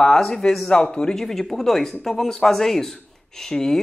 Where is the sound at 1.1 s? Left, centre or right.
Centre.